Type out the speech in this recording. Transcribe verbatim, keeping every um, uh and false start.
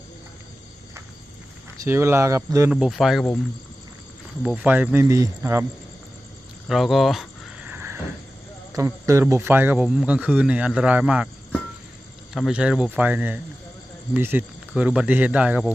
เสียเวลากับเดินระบบไฟครับผม ระบบไฟไม่มีนะครับ เราก็ ต้องเดินระบบไฟครับผมกลางคืนนี่อันตรายมาก ถ้าไม่ใช้ระบบไฟเนี่ย มีสิทธิ์เกิดอุบัติเหตุได้ครับผม